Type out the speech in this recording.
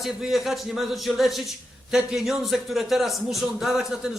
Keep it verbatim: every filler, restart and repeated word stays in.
Wyjechać, nie mają co się leczyć. Te pieniądze, które teraz muszą dawać na ten